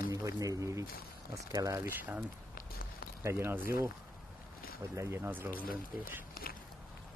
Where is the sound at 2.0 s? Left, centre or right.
Centre.